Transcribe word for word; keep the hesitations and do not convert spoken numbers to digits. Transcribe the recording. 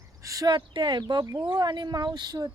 शोधते आहे बबू आणि माऊस शोध.